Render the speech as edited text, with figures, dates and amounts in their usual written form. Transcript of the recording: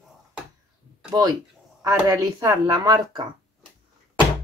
Voy a realizar la marca.